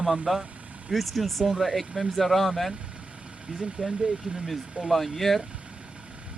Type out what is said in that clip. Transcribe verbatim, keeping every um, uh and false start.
Zamanda üç gün sonra ekmemize rağmen bizim kendi ekimimiz olan yer.